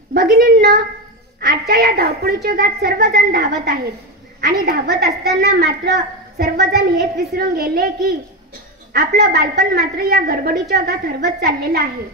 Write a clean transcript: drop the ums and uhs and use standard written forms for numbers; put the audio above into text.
भगिनींनो, आजच्या या धावपळीच्या युगात सर्वजण धावत आहेत आणि धावत असताना मात्र सर्वजण हेच विसरून गेले की आपलं बालपण मात्र या गडबडीच्या युगात हरवत चाललेलं आहे.